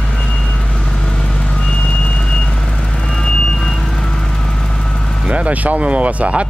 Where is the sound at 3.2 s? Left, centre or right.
Centre.